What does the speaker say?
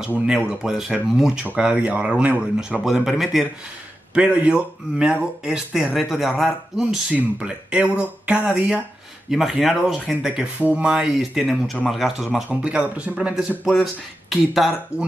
Un euro puede ser mucho cada día, ahorrar un euro y no se lo pueden permitir, pero yo me hago este reto de ahorrar un simple euro cada día. Imaginaros gente que fuma y tiene muchos más gastos, más complicado, pero simplemente se puedes quitar un